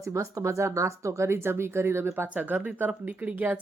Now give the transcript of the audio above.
પછી મસ્ત મજા નાસ્તો કરી, જમી કરીને અમે પાછા ઘરની તરફ નીકળી ગયા.